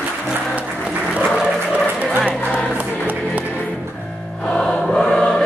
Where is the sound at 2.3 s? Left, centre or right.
Left.